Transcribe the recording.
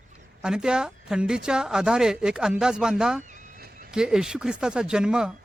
आणि त्या थंडीच्या आधारे एक अंदाज बांधला की येशू ख्रिस्ताचा जन्म.